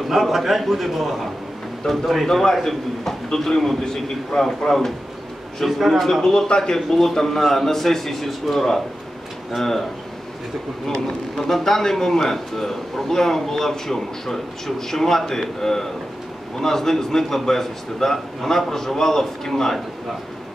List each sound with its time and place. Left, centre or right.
0.1 s a man's voice: centre
1.8 s a man's voice: centre
5.7 s a man's voice: centre
6.2 s a man's voice: centre
6.9 s a man's voice: centre
11.3 s a man's voice: centre